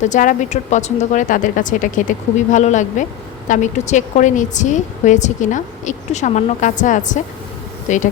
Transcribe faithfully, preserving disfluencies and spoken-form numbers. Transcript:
তো যারা বিটরুট পছন্দ করে তাদের কাছে এটা খেতে খুবই ভালো লাগবে। তো আমি একটু চেক করে নিচ্ছি হয়েছে কিনা, একটু সামান্য কাঁচা আছে। তো এটা।